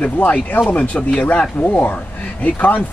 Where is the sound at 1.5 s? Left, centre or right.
Left.